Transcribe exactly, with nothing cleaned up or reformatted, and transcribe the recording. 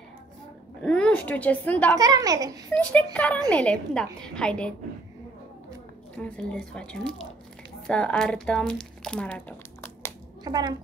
Nu știu ce sunt, dar Caramele. Sunt niște caramele. Da, haide. Hai să le desfacem. Să arătăm cum arată. Habar n-am.